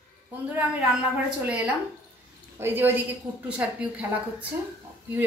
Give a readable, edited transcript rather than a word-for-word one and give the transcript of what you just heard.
বন্ধুরা, আমি রান্নাঘরে চলে এলাম। ওই যে ওইদিকে কুট্টুস আর পিউ খেলা করছে। পিউ।